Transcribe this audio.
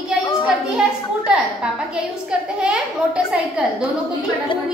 क्या यूज करती है? स्कूटर। पापा क्या यूज करते हैं? मोटरसाइकिल। दोनों को भी टू।